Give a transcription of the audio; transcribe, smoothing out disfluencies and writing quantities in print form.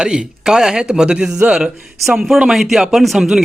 काय आहेत मदतीचे दर, संपूर्ण माहिती आपण समजून.